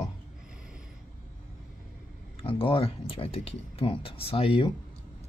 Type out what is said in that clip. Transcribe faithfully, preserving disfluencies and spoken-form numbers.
Agora a gente vai ter que... Pronto, saiu.